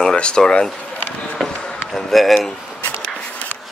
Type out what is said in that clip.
Ng restaurant. And then,